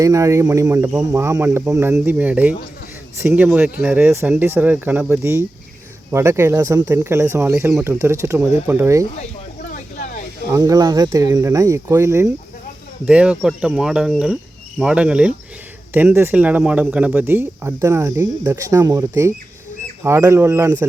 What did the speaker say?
நாழி மணிமண்டபம், மகாமண்டபம், நந்தி மேடை, சிங்கமுக கிணறு, சண்டீஸ்வரர் கணபதி, வட கைலாசம், தென் கைலாசம் மலைகள் மற்றும் திருச்சுற்று மதில் போன்றவை அங்கலாக திகழ்கின்றன. இக்கோயிலின் தேவக்கோட்ட மாடங்களில் தென் திசையில் நடமாடும் கணபதி, அர்த்தநாரி, தட்சிணாமூர்த்தி, ஆடல்வல்லான்.